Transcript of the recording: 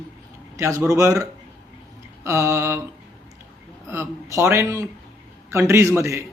त्याचबरोबर फॉरेन कंट्रीजमध्ये.